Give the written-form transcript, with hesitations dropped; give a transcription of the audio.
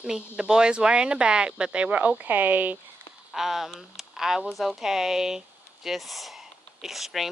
Me. The boys were in the back, but they were okay. I was okay. Just extreme.